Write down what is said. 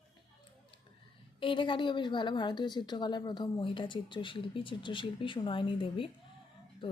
এই লেখাটিও বেশ ভালো। ভারতীয় চিত্রকলার প্রথম মহিলা চিত্রশিল্পী সুনয়নী দেবী। তো